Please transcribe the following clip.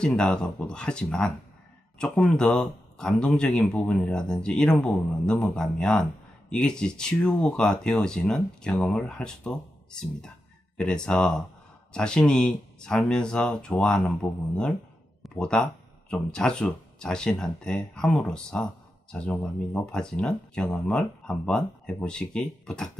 진다고도 하지만 조금 더 감동적인 부분이라든지 이런 부분으로 넘어가면 이게 치유가 되어지는 경험을 할 수도 있습니다. 그래서 자신이 살면서 좋아하는 부분을 보다 좀 자주 자신한테 함으로써 자존감이 높아지는 경험을 한번 해보시기 부탁드립니다.